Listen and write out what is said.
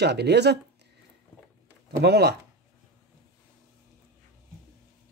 Beleza? Então vamos lá.